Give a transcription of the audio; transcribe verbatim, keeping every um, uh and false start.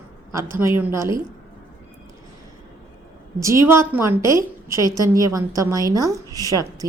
అర్థమై ఉండాలి. జీవాత్మ అంటే చైతన్యవంతమైన శక్తి.